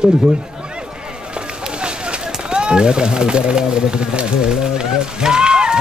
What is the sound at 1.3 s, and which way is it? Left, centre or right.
Speech, right.